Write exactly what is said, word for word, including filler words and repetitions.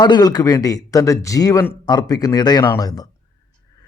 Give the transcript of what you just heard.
ആടുകൾക്ക് വേണ്ടി തന്റെ ജീവൻ അർപ്പിക്കുന്ന ഇടയനാണ് എന്ന്.